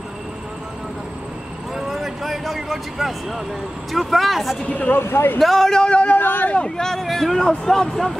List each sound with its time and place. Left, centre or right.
1.8 s vehicle: centre
3.9 s speech: centre
4.6 s speech: left
4.9 s speech: left
5.4 s speech: centre
5.9 s speech: left
6.1 s speech: left
6.5 s speech: centre
7.0 s speech: centre